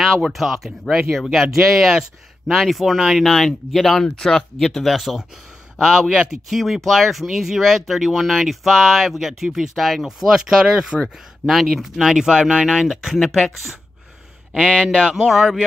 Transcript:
Now we're talking right here. We got JS 94.99. Get on the truck, get the vessel. We got the Kiwi pliers from EZRed, $31.95. We got two-piece diagonal flush cutters for $95.99, the Knipex. And more.